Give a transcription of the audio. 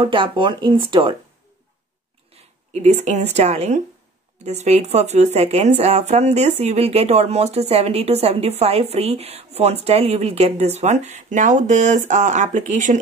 Tap on install. It is installing. Just wait for a few seconds. From this you will get almost 70 to 75 free font style. You will get this one. Now this application